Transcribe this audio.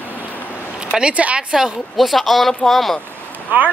I need to ask her what's her Arnold Palmer.